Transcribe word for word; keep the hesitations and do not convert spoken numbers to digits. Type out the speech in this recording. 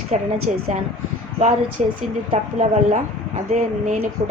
ఆవిష్కరణ చేశాను. వారు చేసింది తప్పుల వల్ల అదే నేను కూడా.